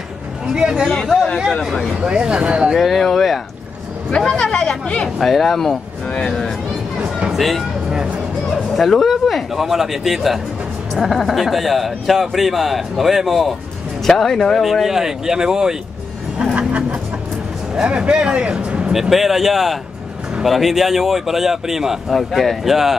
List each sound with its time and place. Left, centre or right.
0.5 s speech: centre
1.0 s speech: centre
2.0 s speech: centre
2.7 s speech: centre
4.4 s speech: centre
5.0 s speech: centre
6.2 s a sound: centre
7.0 s a sound: centre
7.3 s speech: centre
14.0 s speech: centre
17.8 s speech: right
18.9 s speech: centre